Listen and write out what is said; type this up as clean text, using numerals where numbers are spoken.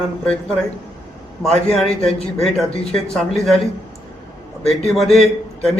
प्रयत्न राहील. माझी आणि त्यांची भेट अतिशय चांगली झाली. भेटीमध्ये त्यांनी